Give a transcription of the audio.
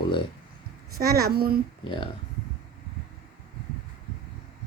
เลย Salamun. Yeah.